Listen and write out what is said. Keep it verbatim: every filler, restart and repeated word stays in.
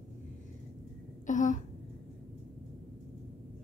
Uh-huh.